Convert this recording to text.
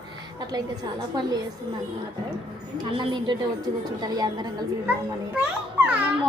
అట్లా ఇంకా చాలా పనులు చేస్తున్నాను అనమాట. అన్నం తింటుంటే వచ్చి కూర్చుంటారు, అందరం కలిసి తిందామని. మేము.